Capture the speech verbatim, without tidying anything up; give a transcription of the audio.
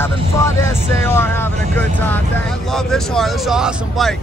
Having fun, yes, they are having a good time. I love this Harley. This is an awesome bike.